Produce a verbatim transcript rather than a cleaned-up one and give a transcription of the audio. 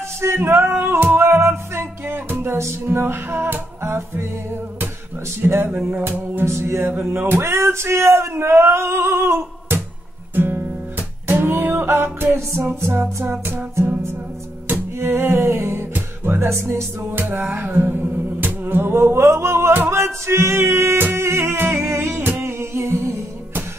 She know what I'm thinking? Does she know how I feel? Will she ever know? Will she ever know? Will she ever know? And you are crazy sometimes, times, times, times, times. Yeah, well, that's least of what I heard. Oh, oh, oh, oh, oh, but she.